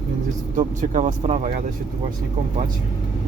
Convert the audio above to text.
Więc jest to ciekawa sprawa, jadę się tu właśnie kąpać.